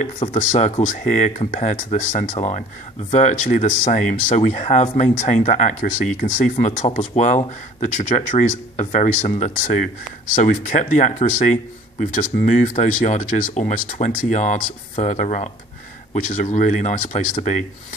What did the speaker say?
Width of the circles here compared to the center line, virtually the same. So we have maintained that accuracy. You can see from the top as well, the trajectories are very similar too. So we've kept the accuracy, we've just moved those yardages almost 20 yards further up, which is a really nice place to be.